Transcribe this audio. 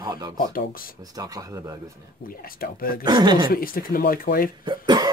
Hot dogs. Hot dogs. It's dark like a burger, isn't it? Well, yeah, it's a burger. Still something you stick in the microwave.